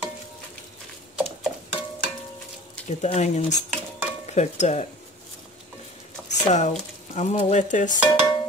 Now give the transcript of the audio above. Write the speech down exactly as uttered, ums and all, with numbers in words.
Get the onions cooked up. So I'm gonna let this